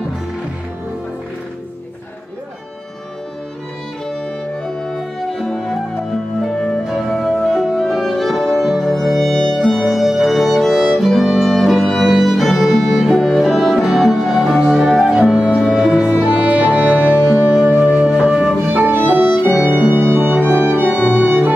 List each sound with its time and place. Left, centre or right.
4.6 s music: centre
11.4 s violin: centre
15.7 s music: centre
16.3 s music: right
18.7 s music: right